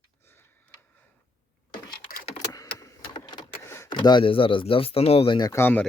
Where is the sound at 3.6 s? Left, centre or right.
Left.